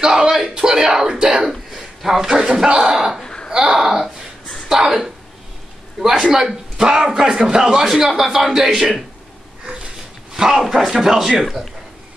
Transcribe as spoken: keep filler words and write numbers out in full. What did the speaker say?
Oh wait, twenty hours, damn it! Power of Christ compels Ah! Ah! Stop it! You're washing my Power of Christ compels you. Washing off my foundation! Power of Christ compels you.